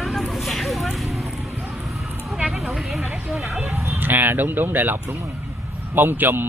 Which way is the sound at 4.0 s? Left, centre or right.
Right.